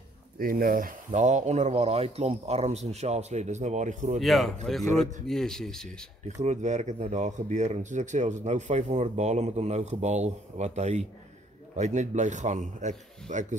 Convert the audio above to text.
En daar onder waar daai klomp arms en shafts lê, dis nou waar die groot werk gebeur het. Yes. Die groot werk het nou daar gebeur en soos ek sê, ons het nou 500 bale met hom nou gebaal wat hy het net bly gaan. Ek is